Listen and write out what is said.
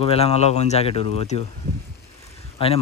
बेलामा लगाउने ज्याकेटहरू हो त्यो, होइन।